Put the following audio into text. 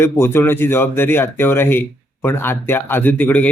पोहोचवण्याची जबाबदारी आत्यावर आहे, पण आत्या अजून तिकडे काही.